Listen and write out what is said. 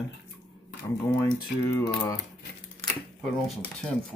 I'm going to put it on some tin foil.